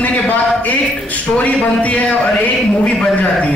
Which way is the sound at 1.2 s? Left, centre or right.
Left.